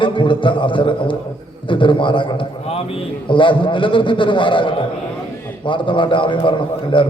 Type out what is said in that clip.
കൊടുത്ത അവസരം തരുമാറാകട്ടെ. അള്ളാഹു നിലനിർത്തി തരുമാറാകട്ടെ. ആത്മാർത്ഥമായിട്ട് ആമീൻ പറയണം എല്ലാവരും.